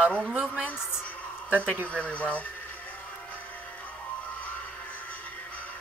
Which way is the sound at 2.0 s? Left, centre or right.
Left.